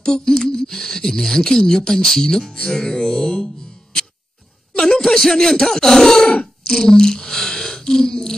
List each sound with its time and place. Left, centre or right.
0.0 s speech: centre
5.0 s speech: centre